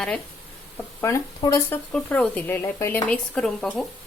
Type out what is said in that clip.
पण थोडंसं कुठरवू दिलेलं आहे. पहिले मिक्स करून पाहू.